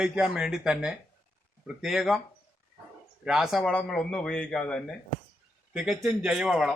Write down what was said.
ഉപയോഗിക്കാൻ വേണ്ടി തന്നെ പ്രത്യേകം രാസവളങ്ങളൊന്നും ഉപയോഗിക്കാതെ തന്നെ തികച്ചും ജൈവവളം.